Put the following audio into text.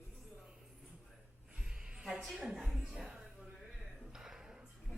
다 찍었나, 이제?